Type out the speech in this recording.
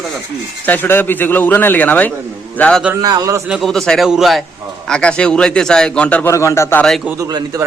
400 টাকা পিস। এগুলো উড়ানে লেগে না ভাই? যারা ধরেন না আল্লাহর রসুলের কবুতর সাইরা উড়ায়, আকাশে উড়াইতে চায় ঘন্টার পরে ঘন্টা, তারাই কবুতরগুলো নিতে পারে।